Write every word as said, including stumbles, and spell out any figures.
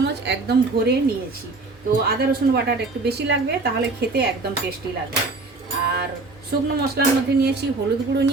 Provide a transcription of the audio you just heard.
একদম ভরে নিয়েছি। তো আদা রসুন বাটাটা একটু বেশি লাগবে, তাহলে খেতে একদম টেস্টি লাগবে। আর শুকনো মশলার মধ্যে নিয়েছি হলুদ গুঁড়ো।